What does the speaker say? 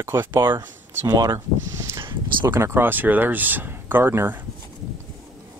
A Clif Bar, some water. Just looking across here, there's Gardiner.